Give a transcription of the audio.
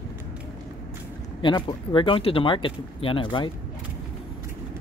Yana, we're going to the market, Yana, right?